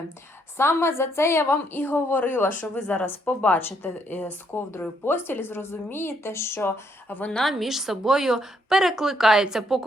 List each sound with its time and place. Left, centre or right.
0.5 s a woman's voice: left
1.5 s a woman's voice: left
2.7 s speech: left
3.1 s a woman's voice: left
5.0 s speech: left
7.5 s a woman's voice: centre